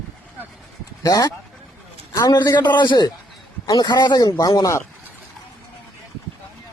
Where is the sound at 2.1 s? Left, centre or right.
Left.